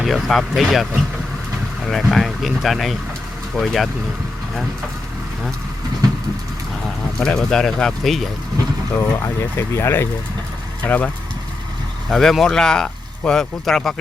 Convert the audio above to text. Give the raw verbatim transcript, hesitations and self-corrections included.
સાફ થઈ જશે એટલે કાંઈ ચિંતા નહીં કોઈ જાતની. હા હા હા, ભલે વધારે સાફ થઈ જાય તો આ જેસીબી હાલે છે, બરાબર. હવે મોરલા કૂતરા પકડી.